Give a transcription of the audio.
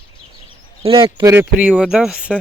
Ля, як перепріло, да, все?